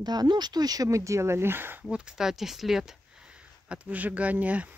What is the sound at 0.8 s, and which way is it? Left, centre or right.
Speech, right.